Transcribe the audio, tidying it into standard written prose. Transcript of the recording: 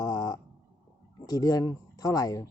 กี่เดือนเท่าไหร่